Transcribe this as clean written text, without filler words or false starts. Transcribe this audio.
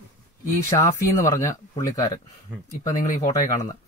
ഈ ഷാഫി എന്ന് പറഞ്ഞ പുള്ളിക്കാരൻ, ഇപ്പൊ നിങ്ങൾ ഈ ഫോട്ടോയിൽ കാണുന്ന.